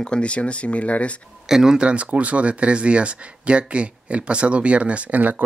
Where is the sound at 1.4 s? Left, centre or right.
Centre; by 5.4 s right.